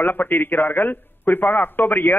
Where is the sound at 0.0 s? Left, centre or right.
Left.